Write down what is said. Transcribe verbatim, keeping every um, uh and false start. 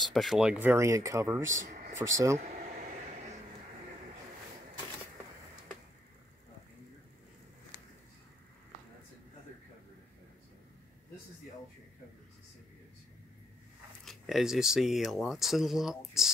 Special like variant covers for sale. This is the alternate cover to Symbiote. As you see, lots and lots.